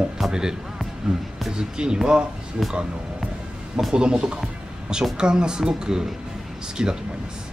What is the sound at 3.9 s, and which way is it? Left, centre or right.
Speech, right.